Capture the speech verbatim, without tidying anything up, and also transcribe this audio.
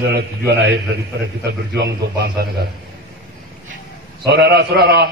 Adalah tujuan akhir daripada kita berjuang untuk bangsa negara. Saudara-saudara.